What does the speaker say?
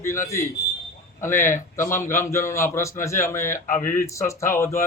નથી અને તમામ ગામજનોનો આ પ્રશ્ન છે. અમે આ વિવિધ સંસ્થાઓ દ્વારા.